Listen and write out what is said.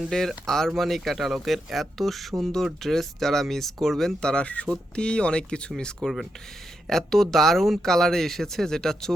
ব্র্যান্ডের আরমানি ক্যাটালগের এত সুন্দর ড্রেস যারা মিস করবেন তারা সত্যিই অনেক কিছু মিস করবেন। এত দারুণ কালারে এসেছে যেটা।